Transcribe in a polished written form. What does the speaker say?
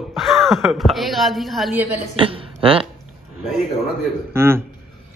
एक आधी खा ली है पहले से। हैं? मैं ये करूँ ना देर।